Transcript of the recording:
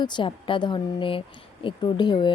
চ্যাপ্টা ধরনের, একটু ঢেউয়ের।